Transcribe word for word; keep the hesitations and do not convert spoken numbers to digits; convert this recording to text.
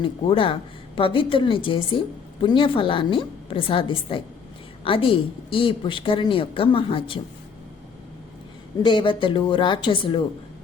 కూడా పవిత్రుల్ని చేసి పుణ్యఫలాన్ని ప్రసాదిస్తాయి. అది ఈ పుష్కరిణి యొక్క మహాత్మ్యం. దేవతలు, రాక్షసులు.